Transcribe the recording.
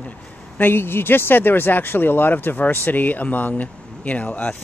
Now, you just said there was actually a lot of diversity among,